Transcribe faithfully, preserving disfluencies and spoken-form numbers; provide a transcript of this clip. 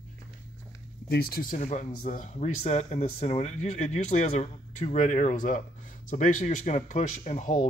These two center buttons, the reset and this center one. It, it usually has a, two red arrows up. So basically you're just gonna push and hold.